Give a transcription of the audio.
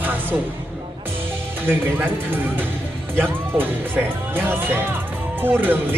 ผาสุก หนึ่งในนั้นคือ ยักษ์ปู่แสกย่าแสกผู้เรืองฤ